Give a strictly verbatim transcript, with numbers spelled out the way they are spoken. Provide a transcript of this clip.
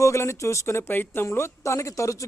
బాగోగులను చూసుకునే ప్రయత్నంలో తనకి తరచు.